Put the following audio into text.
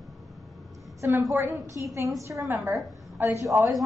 Some important key things to remember are that you always want